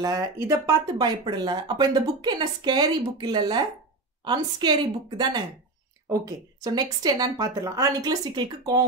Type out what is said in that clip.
இதை பார்த்து பயப்படல. அப்ப இந்த புக் என்ன ஸ்கேரி புக் இல்லைல்ல, அன்ஸ்கேரி புக் தானே. Okay, so next என்னன்னு பார்த்துடலாம். ஆனால் நிக்கலஸ் டிக்கிளுக்கு கோவம்.